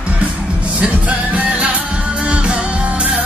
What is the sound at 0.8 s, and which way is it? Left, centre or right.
Music, right.